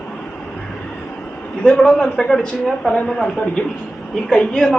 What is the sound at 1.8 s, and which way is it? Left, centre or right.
Speech, centre.